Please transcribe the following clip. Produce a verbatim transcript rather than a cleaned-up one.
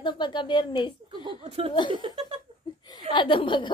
Atong pagka-Biyernes. Atong pagka.